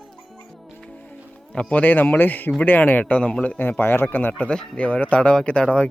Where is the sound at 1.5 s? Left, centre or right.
Centre.